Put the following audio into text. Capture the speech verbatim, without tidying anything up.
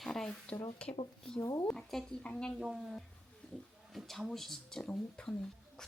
갈아입도록 해볼게요. 마사지 방향용. 이, 이 잠옷이 진짜 너무 편해.